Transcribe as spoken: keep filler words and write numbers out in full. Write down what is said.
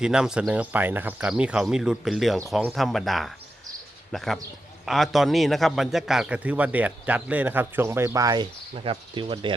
ที่นำเสนอไปนะครับกับมีเขามีหลุดเป็นเรื่องของธรรมดา นะครับอาตอนนี้นะครับบรรยากาศก็ถือว่าแดดจัดเลยนะครับ ช่วงบ่ายๆนะครับถือว่าแดด